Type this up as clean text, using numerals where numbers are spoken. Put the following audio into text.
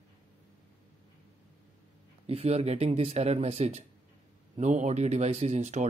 If you are getting this error message, no audio device is installed.